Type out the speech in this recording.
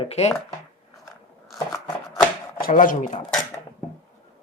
이렇게 잘라줍니다.